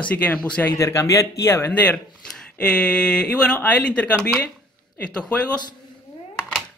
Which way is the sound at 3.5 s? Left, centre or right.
Left.